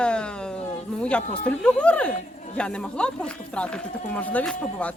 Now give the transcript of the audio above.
Ну, я просто люблю гори. Я не могла просто втратити таку можливість побувати.